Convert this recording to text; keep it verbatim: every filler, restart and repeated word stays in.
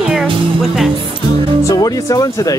Here with us. So what are you selling today?